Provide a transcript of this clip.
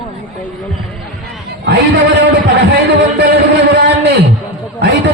ఐదవ రౌండ్ 1500 అడుగుల దూరాన్ని 5.